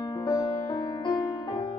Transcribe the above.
(no speech)